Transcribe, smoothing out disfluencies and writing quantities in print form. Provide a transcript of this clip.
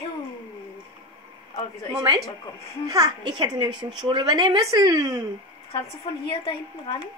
Aber wie soll ich Moment. Ha, ich hätte nämlich den Strudel übernehmen müssen. Kannst du von hier da hinten ran?